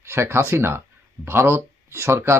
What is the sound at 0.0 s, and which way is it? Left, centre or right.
Speech, right.